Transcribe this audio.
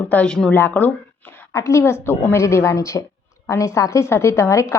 તજનું લાકડું, આટલી વસ્તુ ઉમેરી દેવાની છે. અને સાથે સાથે તમારે.